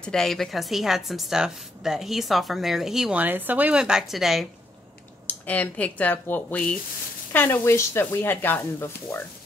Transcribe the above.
Today because he had some stuff that he saw from there that he wanted. So we went back today and picked up what we kind of wish that we had gotten before.